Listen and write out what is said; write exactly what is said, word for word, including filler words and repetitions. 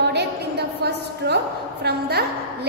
Product in the first row from the.